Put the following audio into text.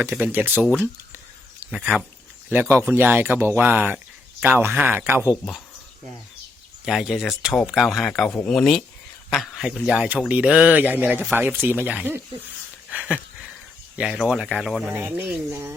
ก็จะเป็น70นะครับ แล้วก็คุณยายก็บอกว่า9596บอก จ้ะ ยายแกจะชอบ9596งวดนี้อ่ะให้คุณยายโชคดีเด้อยายมีอะไรจะฝาก FC มายาย ยายร้อนอากาศร้อนวันนี้ นิ่งนะ